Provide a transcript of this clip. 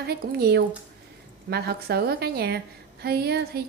Thấy cũng nhiều. Mà thật sự á cả nhà, Thi.